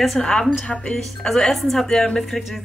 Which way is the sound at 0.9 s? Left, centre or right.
Centre.